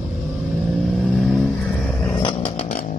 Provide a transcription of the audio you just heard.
(no speech)